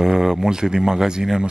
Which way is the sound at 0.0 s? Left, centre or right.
Centre.